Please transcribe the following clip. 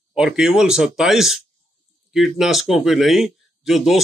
और केवल 27 कीटनाशकों पे नहीं, जो दो।